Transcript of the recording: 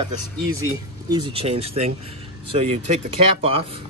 Got this easy change thing. So you take the cap off.